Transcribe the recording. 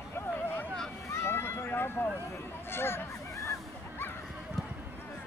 Zijn er twee aanvallers. Kom.